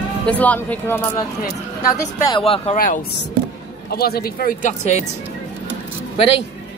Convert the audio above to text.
There's Lightning McQueen on my kid. Now this better work or else. Otherwise I'll be very gutted. Ready?